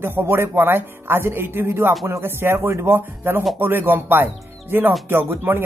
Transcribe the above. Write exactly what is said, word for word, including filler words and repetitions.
খবৰে পোৱা নাই। আজিৰ এইটো ভিডিঅ' আপোনালোকে শ্বেয়াৰ কৰি দিব, জানো সকলোৱে গম পায়। যি নহওক কিয়, গুড মৰ্ণিং।